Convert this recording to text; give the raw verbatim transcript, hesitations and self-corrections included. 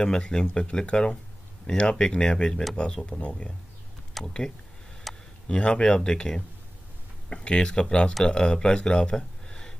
मैं इस लिंक पर क्लिक कर रहा हूँ, यहाँ पे एक नया पेज मेरे पास ओपन हो गया। ओके, यहाँ पे आप देखें कि इसका price price graph है।